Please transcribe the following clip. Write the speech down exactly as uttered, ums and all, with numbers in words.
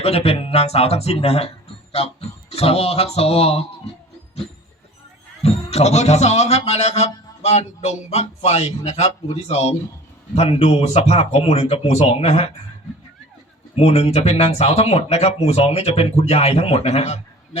ก็จะเป็นนางสาวทั้งสิ้นนะฮะ ครับสวครับสว ขอบคุณครับ ขบวนที่สองครับมาแล้วครับ บ้านดงบักไฟนะครับหมู่ที่สอง ท่านดูสภาพของหมู่หนึ่งกับหมู่สองนะฮะ หมู่หนึ่งจะเป็นนางสาวทั้งหมดนะครับ หมู่สองนี่จะเป็นคุณยายทั้งหมดนะฮะ ครับ